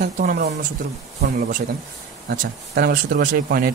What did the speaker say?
তখন আমরা অন্য সূত্র ফর্মুলা বসাইতাম। আচ্ছা, তাহলে আমরা সূত্র বসাই 0.8।